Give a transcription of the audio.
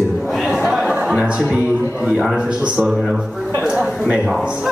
And that should be the unofficial slogan of Mayhalls.